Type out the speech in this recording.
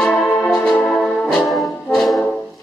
(no speech)